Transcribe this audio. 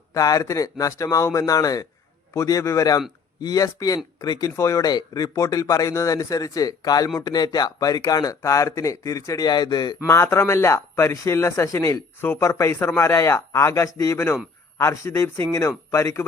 താരത്തിന് നഷ്ടമാവുമെന്നാണ് പുതിയ വിവരം. ESPN ക്രിക്കിൻഫോയുടെ റിപ്പോർട്ടിൽ പറയുന്നതനുസരിച്ച് കാൽമുട്ടിനേറ്റ പരിക്കാണ് താരത്തിന് തിരിച്ചടിയായത്. മാത്രമല്ല, പരിശീലന സെഷനിൽ സൂപ്പർ പേസർമാരായ ആകാശ് ദീപിനും അർഷ്ദീപ് സിംഗിനും പരിക്ക്.